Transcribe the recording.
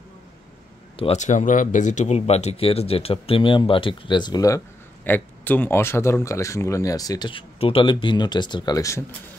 তো আজকে আমরা ভেজিটেবল বাটিকের যেটা প্রিমিয়াম বাটিক ড্রেসগুলোর একদম অসাধারণ কালেকশনগুলো নিয়ে আসছি। এটা টোটালি ভিন্ন টেস্টের কালেকশন।